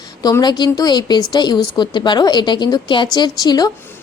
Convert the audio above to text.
তোমরা কিন্তু এই পেজটা ইউজ করতে পারো। এটা কিন্তু ক্যাচের ছিল।